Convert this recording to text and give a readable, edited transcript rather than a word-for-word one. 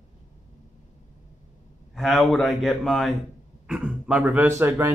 How would I get my my Reverso Gran